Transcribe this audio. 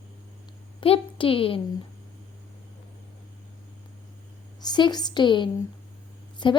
15, 16,